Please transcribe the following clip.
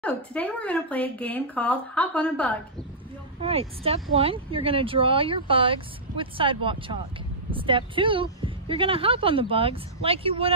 Today we're going to play a game called Hop on a Bug. All right, step one, you're going to draw your bugs with sidewalk chalk. Step two, you're going to hop on the bugs like you would.